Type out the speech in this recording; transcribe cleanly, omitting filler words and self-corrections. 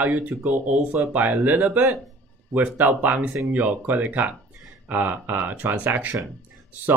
You to go over by a little bit without bouncing your credit card transaction.